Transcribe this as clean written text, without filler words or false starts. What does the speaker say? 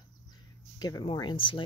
Give it more insulation.